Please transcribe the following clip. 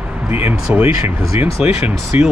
the insulation, because the insulation seals